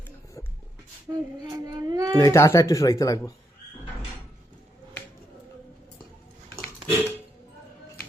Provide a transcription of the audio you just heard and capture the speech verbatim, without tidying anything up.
না, এটা আটা একটু সরাইতে লাগবো।